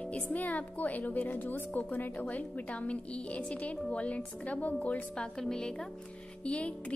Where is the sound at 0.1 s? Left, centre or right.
Left.